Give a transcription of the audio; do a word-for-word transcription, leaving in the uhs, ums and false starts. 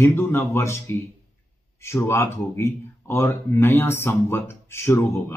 हिंदू नववर्ष की शुरुआत होगी और नया संवत शुरू होगा।